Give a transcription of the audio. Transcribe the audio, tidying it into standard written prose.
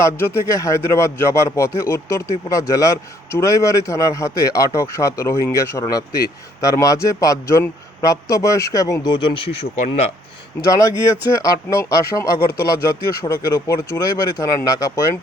রাজ্য থেকে হায়দ্রাবাদ যাবার পথে উত্তর ত্রিপুরা জেলার চুরাইবাড়ি থানার হাতে আটক 7 রোহিঙ্গা শরণার্থী। তার মাঝে 5 জন প্রাপ্তবয়স্ক এবং 2 জন শিশু কন্যা। জানা গিয়েছে, 8 নং আসাম আগরতলা জাতীয় সড়কের উপর চুরাইবাড়ি থানার নাকা পয়েন্ট।